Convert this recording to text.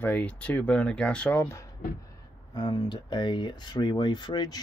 A two burner gas hob and a three-way fridge.